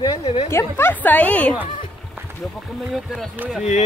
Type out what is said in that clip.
¿Qué pasa ahí? Yo porque me dijo que era suya. Sí.